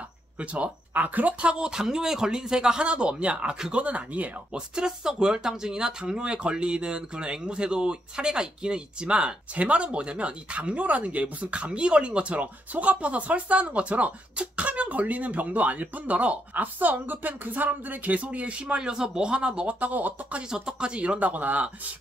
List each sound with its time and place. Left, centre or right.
0.4 s speech: right
1.4 s speech: right
2.8 s speech: right
4.6 s speech: centre; by 18.8 s right
18.8 s speech: centre
19.8 s speech: right
20.4 s speech: centre; by 21.6 s right